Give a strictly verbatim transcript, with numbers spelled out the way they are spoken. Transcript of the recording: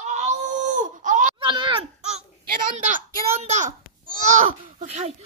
Oh! Oh, run, run! Oh, get under! Get under! Oh, okay.